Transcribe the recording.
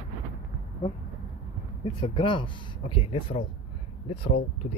Huh? It's a grass. Okay, let's roll. Let's roll to the